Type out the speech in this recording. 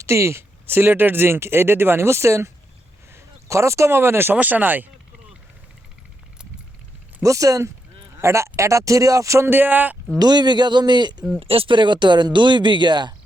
সিলেটের জিঙ্ক এইটা দিবানি, বুঝছেন? খরচ কম হবে না, সমস্যা নাই, বুঝছেন? এটা 3 অপশন দিয়ে 2 বিঘা জমি স্প্রে করতে পারেন, 2 বিঘা।